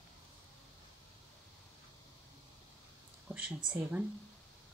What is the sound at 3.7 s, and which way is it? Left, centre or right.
Speech, centre.